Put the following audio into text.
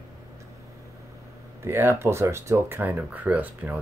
The apples are still kind of crisp, you know.